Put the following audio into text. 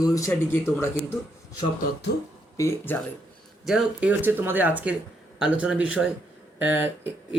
ওয়েবসাইটে গিয়ে তোমরা কিন্তু সব তথ্য পেয়ে যাবে। যাই হোক, এই হচ্ছে তোমাদের আজকের আলোচনা বিষয়।